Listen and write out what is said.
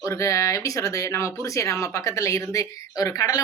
ஒரு எப்படி சொல்கிறது, நம்ம புருஷன் நம்ம பக்கத்தில் இருந்து ஒரு கடலை.